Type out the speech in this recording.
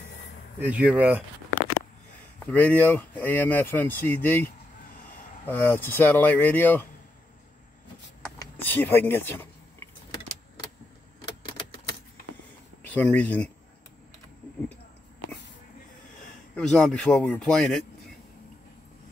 Is your the radio, AM, FM, CD. It's a satellite radio. Let's see if I can get some. For some reason, it was on before we were playing it.